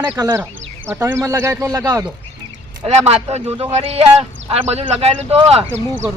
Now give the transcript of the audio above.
Colour તમે મને લગાવ એટલો લગાવો દો. એટલે માર તો જોતો ખરી યાર, આ બધું લગાવેલું તો. કે હું કરું?